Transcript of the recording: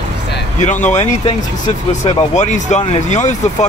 You don't know anything specifically to say about what he's done, and you know he's the fucking.